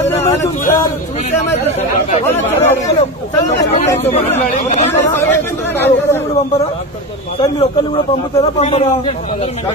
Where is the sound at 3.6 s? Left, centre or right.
Left.